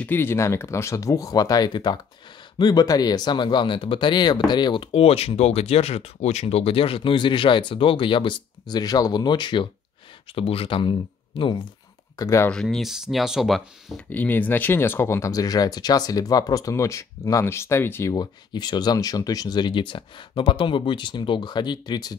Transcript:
4 динамика, потому что двух хватает и так. Ну и батарея. Самое главное — это батарея. Батарея вот очень долго держит, очень долго держит. Ну и заряжается долго. Я бы заряжал его ночью, чтобы уже там, ну, когда уже не особо имеет значение, сколько он там заряжается, час или два, просто на ночь ставите его, и все, за ночь он точно зарядится. Но потом вы будете с ним долго ходить, 30.